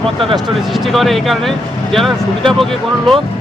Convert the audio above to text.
বেষ্টনী সৃষ্টি করে এই কারণে যেন সুবিধাভোগী কোনো লোক।